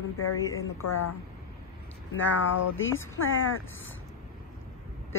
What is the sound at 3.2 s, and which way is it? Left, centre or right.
Speech, left.